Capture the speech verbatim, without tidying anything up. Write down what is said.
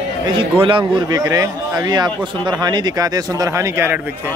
ये जी गोला अंगूर बिक रहे हैं। अभी आपको सुंदरहानी दिखाते हैं, सुंदरहानी क्या रेट बिकते हैं।